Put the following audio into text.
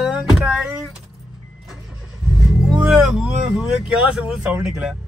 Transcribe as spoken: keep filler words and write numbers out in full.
Time. हुए हुए हुए क्या स्मूथ साउंड निकला।